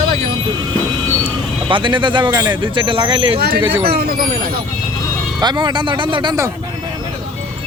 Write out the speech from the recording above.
পাতে নেতা যাবো কেন? দুই চারটে লাগাইলে ঠিক হয়ে যাবো। ভাই মামা, টান দাও, টান দাও, টান দাও।